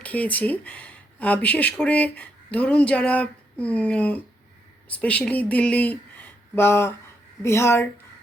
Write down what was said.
খেয়েছি। বিশেষ করে ধরুন যারা স্পেশালি দিল্লি বা বিহার।